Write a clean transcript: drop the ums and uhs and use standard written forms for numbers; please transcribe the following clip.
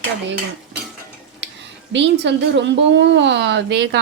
வேகணும். பீன்ஸ் வந்து ரொம்பவும்.